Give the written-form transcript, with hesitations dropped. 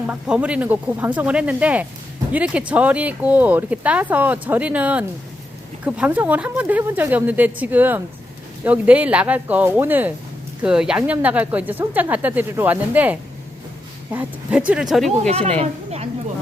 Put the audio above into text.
막 버무리는 거 그 방송을 했는데 이렇게 절이고 이렇게 따서 절이는 그 방송을 한 번도 해본 적이 없는데 지금 여기 내일 나갈 거 오늘 그 양념 나갈 거 이제 송장 갖다 드리러 왔는데 야, 배추를 절이고 계시네. 숨이 안 죽어.